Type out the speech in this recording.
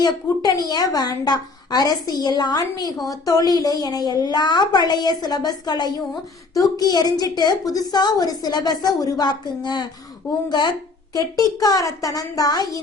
கூட்டணிய வேண்டாம். அரசியல், ஆன்மீகம், தொழில் என எல்லா பழைய சிலபஸ்களையும் தூக்கி எறிஞ்சிட்டு புதுசா ஒரு சிலபஸை உருவாக்குங்க. உங்க கெட்டிக்காரத்தனம்தான்.